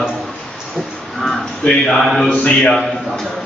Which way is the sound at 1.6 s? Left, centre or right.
Left.